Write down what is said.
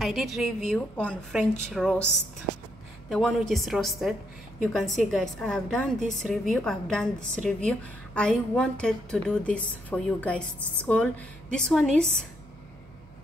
I did review on French roast, the one which is roasted. You can see, guys, I have done this review, I've done this review. I wanted to do this for you guys. It's all this one is.